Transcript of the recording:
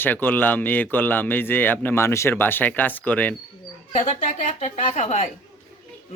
করলাম, ইয়ে করলাম, এই যে আপনি মানুষের বাসায় কাজ করেন। 1000 টাকা একটা টাকা ভাই।